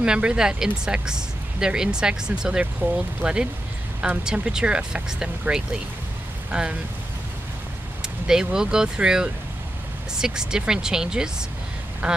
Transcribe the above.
Remember that insects, they're insects, and so they're cold-blooded. Temperature affects them greatly. They will go through 6 different changes.